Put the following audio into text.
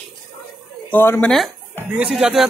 और मैंने बीएससी जाते।